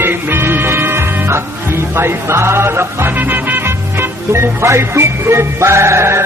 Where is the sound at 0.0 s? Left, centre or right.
Right.